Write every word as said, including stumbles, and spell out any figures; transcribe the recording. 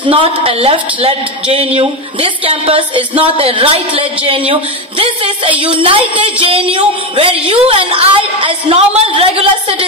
Not a left-led J N U. This campus is not a right-led J N U. This is a united J N U where you and I, as normal, regular citizens,